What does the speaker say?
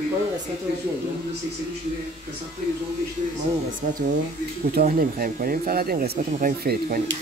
ما این قسمت رو کوتاه نمی‌خوایم کنیم، فقط این قسمت رو می‌خوایم fade کنیم.